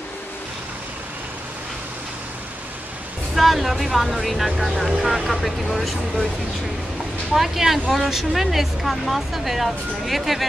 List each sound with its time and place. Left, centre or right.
3.3 s speech: centre
7.3 s speech: centre